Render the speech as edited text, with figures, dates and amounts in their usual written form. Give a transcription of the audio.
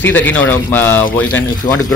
See that, you can, if you want to